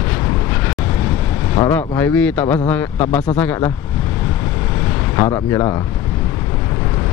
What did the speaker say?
Harap highway tak basah sangat, tak basah sangat lah. Harapnya lah.